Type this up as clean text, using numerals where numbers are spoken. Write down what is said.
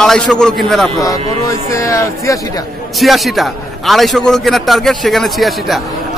250 গরু কিনবেন আপনারা? গরু হয়েছে 86টা। 86টা। 250 গরু কেনার টার্গেট, সেখানে 86টা।